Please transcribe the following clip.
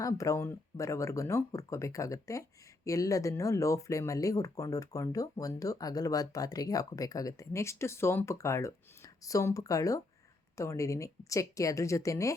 Brown ಬರೋವರೆಗೂ ಹುರ್ಕೋಬೇಕಾಗುತ್ತೆ. ಎಲ್ಲದನ್ನು low ಫ್ಲೇಮಲ್ಲಿ ಹುರ್ಕೊಂಡು ಹುರ್ಕೊಂಡು ಒಂದು ಅಗಲವಾದ ಪಾತ್ರೆಗೆ ಹಾಕೋಬೇಕಾಗುತ್ತೆ. ನೆಕ್ಸ್ಟ್ ಸೋಂಪು ಕಾಳು ತೊಗೊಂಡಿದ್ದೀನಿ, ಚಕ್ಕೆ ಅದ್ರ ಜೊತೆಯೇ.